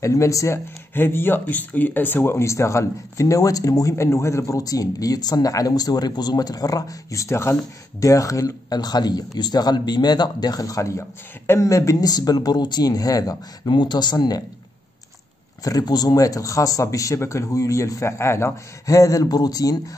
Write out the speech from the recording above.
الملساء هذه سواء يستغل في النواة، المهم أنه هذا البروتين اللي يتصنع على مستوى الريبوزومات الحرة يستغل داخل الخلية. يستغل بماذا؟ داخل الخلية. أما بالنسبة للبروتين هذا المتصنع في الريبوزومات الخاصة بالشبكة الهيولية الفعالة، هذا البروتين.